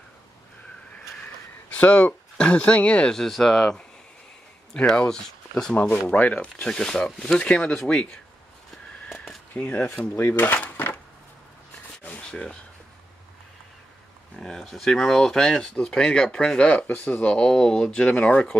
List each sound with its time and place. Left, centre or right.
1.7 s speech: left
3.1 s speech: centre
5.8 s speech: left; by 7.3 s centre
7.3 s speech: centre
9.1 s a sound: centre
9.6 s speech: left
10.1 s cutlery: left
12.2 s a sound: centre
14.3 s speech: centre
16.8 s speech: left
17.3 s speech: centre
18.1 s speech: left